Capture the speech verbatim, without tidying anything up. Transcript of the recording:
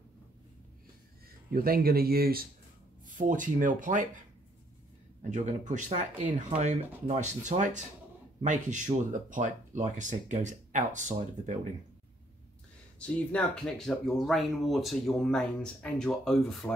You're then gonna use forty mil pipe, and you're gonna push that in home nice and tight, making sure that the pipe, like I said, goes outside of the building. So you've now connected up your rainwater, your mains and your overflow.